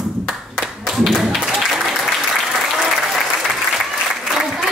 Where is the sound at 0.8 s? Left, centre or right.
Centre.